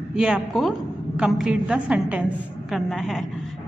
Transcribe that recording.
ये आपको complete the sentence करना है।